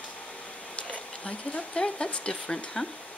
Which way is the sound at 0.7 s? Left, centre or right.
Left.